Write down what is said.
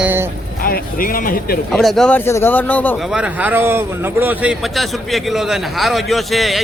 આ રીંગણામાં 70 રૂપિયા. આપણે ગવાર છે તો ગવારનો ભાવ? ગવાર હારો નબળો છે એ 50 રૂપિયા કિલો થાય ને હારો ગયો છે.